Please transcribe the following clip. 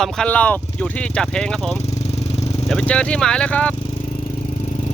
สำคัญเราอยู่ที่จับเพลงครับผม เดี๋ยวไปเจอที่หมายแล้วครับ